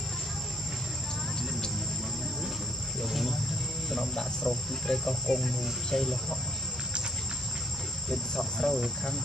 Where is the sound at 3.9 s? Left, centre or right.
Centre.